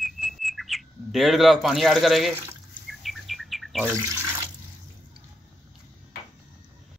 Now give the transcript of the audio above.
1.5 गिलास पानी ऐड करेंगे और।